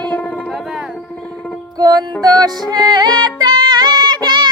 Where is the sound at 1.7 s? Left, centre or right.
Right.